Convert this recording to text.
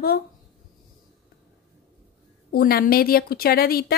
Una media cucharadita.